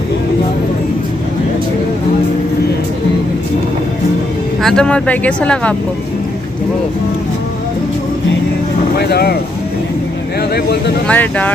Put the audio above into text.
हाँ तो मोहित भाई कैसा लगा आपको? मजेदार। मजेदार।